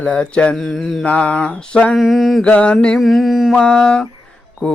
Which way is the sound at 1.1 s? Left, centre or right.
Left.